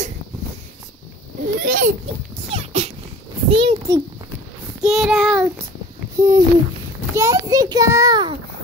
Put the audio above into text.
Seem to get out. Jessica!